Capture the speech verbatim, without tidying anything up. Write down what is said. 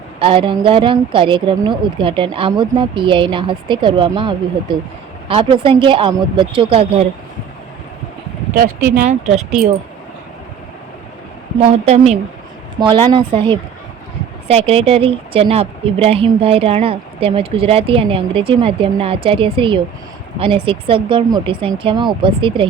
આ રંગારંગ કાર્યક્રમનું ઉદ્ઘાટન આમોદના પીઆઈના હસ્તે કરવામાં આવ્યું હતું. આ પ્રસંગે આમોદ બચ્ચો કા ઘર ટ્રસ્ટીના ટ્રસ્ટીઓ મોહતમીમ મૌલાના સાહેબ, સેક્રેટરી જનાબ ઇબ્રાહીમભાઈ રાણા તેમજ ગુજરાતી અને અંગ્રેજી માધ્યમના આચાર્યશ્રીઓ અને શિક્ષકગણ મોટી સંખ્યામાં ઉપસ્થિત રહ્યા.